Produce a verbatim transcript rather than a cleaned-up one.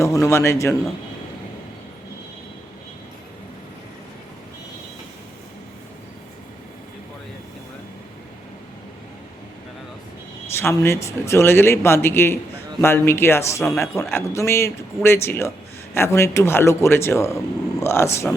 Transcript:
হনুমানের জন্য। এরপরে যাচ্ছি আমরা বেনারস। সামনে চলে গেলেই বাঁদিকে বাল্মীকি আশ্রম। এখন একদমই কুঁড়ে ছিল, এখন একটু ভালো করেছে আশ্রম।